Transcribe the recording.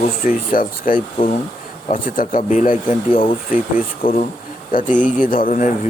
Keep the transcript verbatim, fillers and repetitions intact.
অবশ্যই সাবস্ক্রাইব করুন, পাশে থাকা বেল আইকনটি অবশ্যই প্রেস করুন, যাতে এই যে ধরনের।